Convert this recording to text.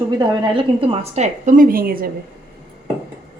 সুবিধা হবে, নাহলে কিন্তু মাছটা একদমই ভেঙে যাবে।